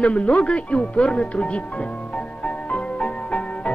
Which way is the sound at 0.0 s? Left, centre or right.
Left.